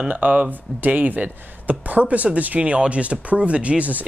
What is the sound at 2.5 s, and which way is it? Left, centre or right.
Speech, right.